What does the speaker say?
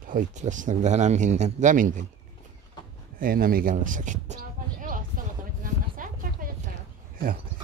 Ha itt lesznek, de nem hinném. De mindegy. Én nem igen leszek itt. Jó, azt tudod, amit nem leszel, csak hogy a csajok. Ja.